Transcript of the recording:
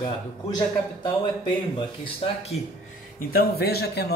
Delgado, cuja capital é Pemba, que está aqui. Então veja que a